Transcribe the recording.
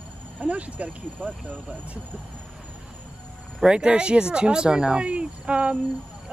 I know she's got a cute butt though, but... Right there, she has a tombstone now.